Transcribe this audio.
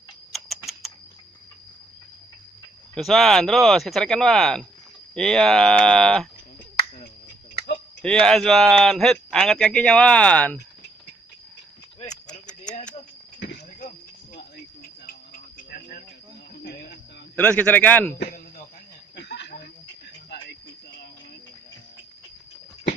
Terus Wan, terus kecerekan Wan. Iya. Iya Azwan, hit, angkat kakinya Wan. Weh, baru dia tuh. Waalaikumsalam warahmatullahi wabarakatuh. Terus kecerekan. Waalaikumsalam.